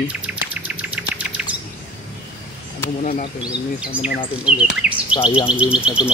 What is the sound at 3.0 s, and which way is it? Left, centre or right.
Speech, left.